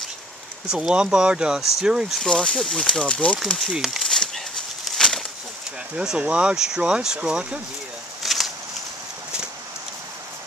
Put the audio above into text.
There's a Lombard steering sprocket with broken teeth. There's a large drive sprocket.